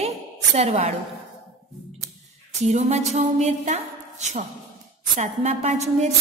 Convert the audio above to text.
સરવાળો. 0માં 6 ઉમેરતા 6, 7માં 5 ઉમેરશો.